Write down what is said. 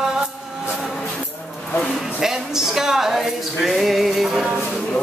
And the sky is gray.